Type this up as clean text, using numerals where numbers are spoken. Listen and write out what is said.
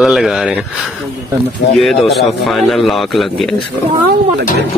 लगा रहे हैं। ये दोस्तों फाइनल लॉक लग गया इसको।